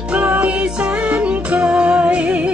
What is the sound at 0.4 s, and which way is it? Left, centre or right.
Music, centre.